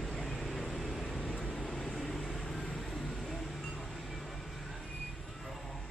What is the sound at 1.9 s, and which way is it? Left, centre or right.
Vehicle, centre.